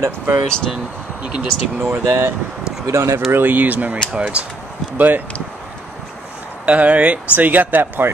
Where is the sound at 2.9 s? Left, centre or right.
Right.